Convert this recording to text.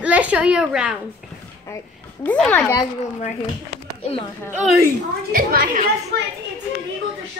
Let's show you around. All right. This is my dad's room right here. In my house. It's my house. It's illegal to show.